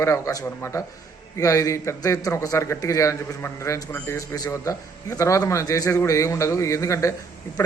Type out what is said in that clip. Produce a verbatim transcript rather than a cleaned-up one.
అవకాశం అనమాట. ఇక ఇది పెద్ద ఎత్తున ఒకసారి గట్టిగా చేయాలని చెప్పేసి మనం నిర్ణయించుకున్న టీఎస్పీఎస్సీ వద్ద. ఇక తర్వాత మనం చేసేది కూడా ఏముండదు, ఎందుకంటే ఇప్పటి.